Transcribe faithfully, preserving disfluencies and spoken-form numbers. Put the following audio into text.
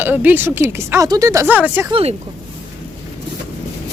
Більшу кількість. А, туди, да- зараз, я хвилинку.